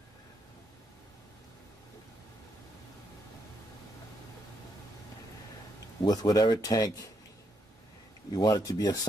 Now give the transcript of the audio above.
With whatever tank you want it to be assigned.